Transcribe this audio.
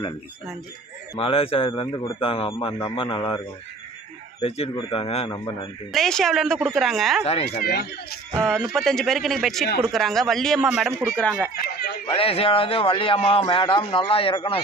நன்றி. நன்றி. மலேசியாவிலேருந்து கொடுத்தாங்க அம்மா, அந்த அம்மா நல்லா இருக்கும். பெட்ஷீட் கொடுத்தாங்க, ரொம்ப நன்றி. மலேசியாவிலேருந்து கொடுக்குறாங்க. சரிங்க சார். 35 பேருக்கு இன்னைக்கு பெட்ஷீட் கொடுக்குறாங்க. வள்ளியம்மா மேடம் கொடுக்குறாங்க. மலேசியாவிலேருந்து வள்ளியம்மா மேடம் நல்லா இருக்கணும்.